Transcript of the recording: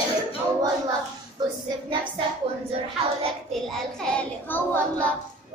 هو الله. بص في نفسك وانظر حولك تلقى الخالق هو الله.